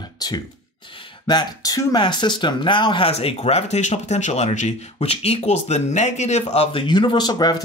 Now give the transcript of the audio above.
2. That two-mass system now has a gravitational potential energy which equals the negative of the universal gravitational